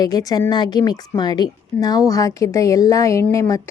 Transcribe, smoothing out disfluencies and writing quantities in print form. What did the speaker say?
ಚೆನ್ನಾಗಿ ಮಿಕ್ಸ್ ಮಾಡಿ. ನಾವು ಹಾಕಿದ್ದ ಎಲ್ಲ ಎಣ್ಣೆ ಮತ್ತು.